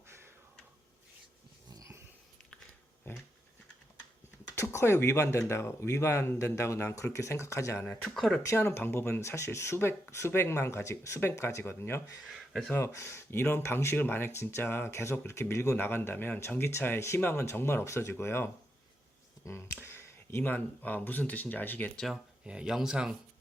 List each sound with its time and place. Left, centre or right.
4.5 s speech: left
7.8 s speech: left
8.1 s speech: centre
8.5 s speech: left
15.7 s speech: left
22.1 s speech: centre